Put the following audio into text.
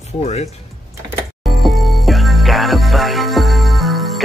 For it. Got a bite.